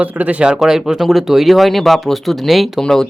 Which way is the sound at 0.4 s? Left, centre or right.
Centre.